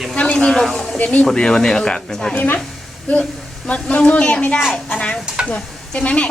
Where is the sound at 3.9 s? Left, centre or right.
Left.